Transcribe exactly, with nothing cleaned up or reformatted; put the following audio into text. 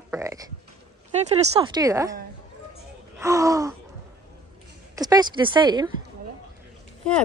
Fabric. They don't feel as soft, do they? No. Oh, they're supposed to be the same. Yeah.